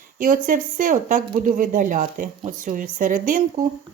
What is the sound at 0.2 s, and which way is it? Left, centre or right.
Speech, right.